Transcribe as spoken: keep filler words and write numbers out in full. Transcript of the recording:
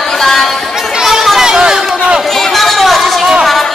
일 번으로 와주시길 바랍니다.